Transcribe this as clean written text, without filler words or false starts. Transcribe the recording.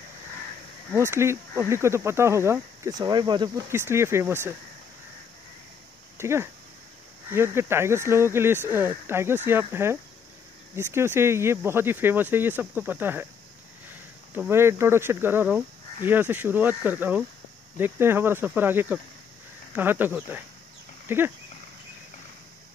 Mostly public को तो पता होगा कि सवाई माधोपुर किस लिए फेमस है, ठीक है। ये उनके टाइगर्स लोगों के लिए, टाइगर्स यहाँ पे है जिसके वजह से ये बहुत ही फेमस है, ये सबको पता है। तो मैं इंट्रोडक्शन करा रहा हूँ, यहाँ से शुरुआत करता हूँ, देखते हैं हमारा सफ़र आगे कब कहाँ तक होता है, ठीक है।